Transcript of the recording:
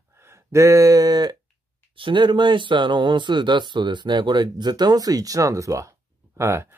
で、シュネルマイスターの音数出すとですね、これ絶対音数1なんですわ。はい。